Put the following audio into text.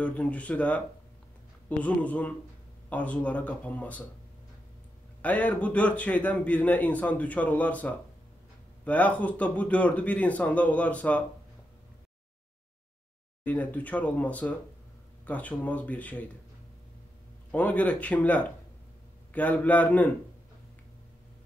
Dördüncüsü də uzun-uzun arzulara qapanması. Əgər bu dörd şeydən birinə insan düçar olarsa və yaxud da bu dördü bir insanda olarsa, yenə düçar olması qaçılmaz bir şeydir. Ona görə kimlər qəlblərinin